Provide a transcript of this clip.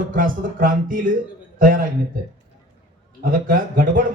ಕ್ರಾಸದ ಕ್ರಾಂತಿಲಿ ತಯಾರಾಗಿ ನಿಂತೈತಿ. ಅದಕ್ಕ ಗಡಬಡ.